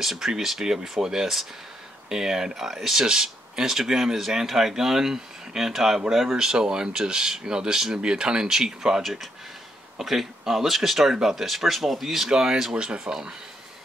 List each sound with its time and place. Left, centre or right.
0.0 s speech: centre
12.7 s speech: right